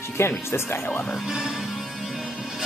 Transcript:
She can reach this guy, however.